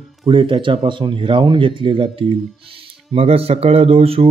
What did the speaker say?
पुढे त्याच्यापासून हिरावून घेतले जातील. मग सकळ दोषू.